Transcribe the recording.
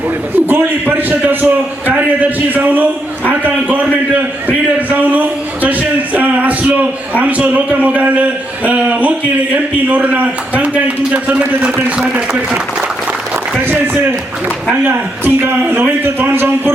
गोळी परिशदाचो कार्यदर्शी जावन आतां गव्हर्मेंट प्लिडर जावन तशेंच आसलो आमचो लोकमोगाल वकील MP Noronha, तांकांय तुमच्या सर्वांच्या तर्फेन स्वागत करता. तशेंच हांगा तुमकां नवें तोंड जावंक.